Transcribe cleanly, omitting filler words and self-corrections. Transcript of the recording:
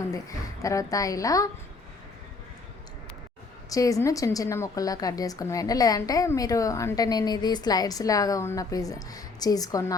ఉంది. తర్వాత ఇలా చీజ్ను చిన్న చిన్న ముక్కల్లా కట్ చేసుకుని వేయండి. లేదంటే మీరు, అంటే నేను ఇది స్లైడ్స్ లాగా ఉన్న చీజ్ కొన్నా.